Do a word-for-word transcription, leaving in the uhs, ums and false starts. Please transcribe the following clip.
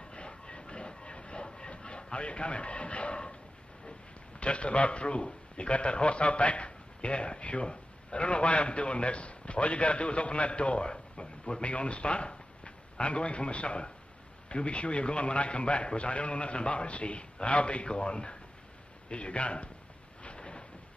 How are you coming? Just about through. You got that horse out back? Yeah, sure. I don't know why I'm doing this. All you gotta do is open that door. Well, put me on the spot? I'm going for my supper. You be sure you're going when I come back, because I don't know nothing about it, see? I'll be gone. Here's your gun.